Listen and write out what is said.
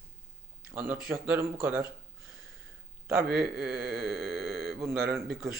Anlatacaklarım bu kadar. Tabii bunların bir kısmı.